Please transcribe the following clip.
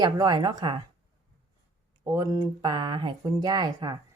รียบร้อยเนาะค่ะ ป่นปลาให้คุณยายค่ะ